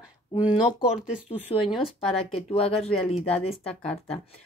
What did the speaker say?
No cortes tus sueños para que tú hagas realidad esta carta.